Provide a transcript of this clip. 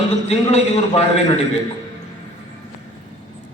ಒಂದು ತಿಂಗಳು ಇವ್ರ ಬಾಳ್ವೆ ನಡಿಬೇಕು.